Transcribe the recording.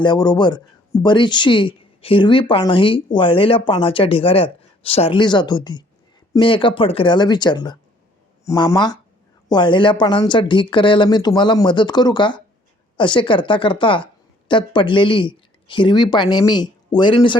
आल्याबरोबर बरीचशी हिरवी पानंही वाळलेल्या पानाच्या ढिगाऱ्यात सारली जात होती. मी एका फडकऱ्याला विचारलं, "मामा, वाळलेल्या पानांचा ढीग करायला मी तुम्हाला मदत करू का?" असे करता करता त्यात पडलेली हिरवी पाने मी वैरणीसाठी.